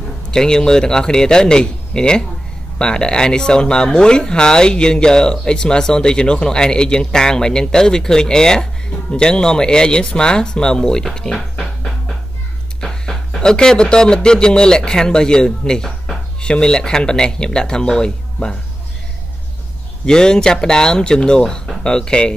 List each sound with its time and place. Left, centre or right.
0.3 s speech: centre
12.8 s speech: centre
20.1 s speech: centre